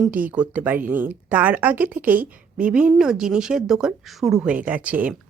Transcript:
করতে পারিনি, তার আগে থেকেই বিভিন্ন জিনিসের দোকান শুরু হয়ে গেছে।